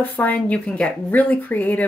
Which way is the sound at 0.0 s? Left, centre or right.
Left.